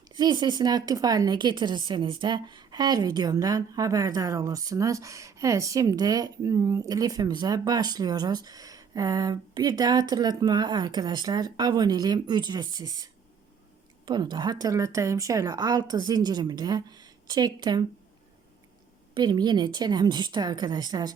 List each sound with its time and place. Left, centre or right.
0.1 s a woman's voice: centre
19.1 s a woman's voice: centre